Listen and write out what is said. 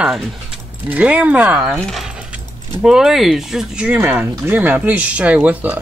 G-Man, please, just G-Man, G-Man, please stay with us.